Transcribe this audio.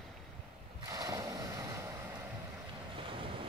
(no speech)